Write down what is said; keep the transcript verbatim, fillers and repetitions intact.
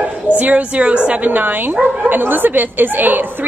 zero zero seven nine, and Elizabeth is a three.